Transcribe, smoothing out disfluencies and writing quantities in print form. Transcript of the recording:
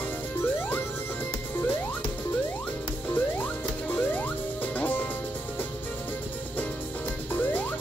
(no speech)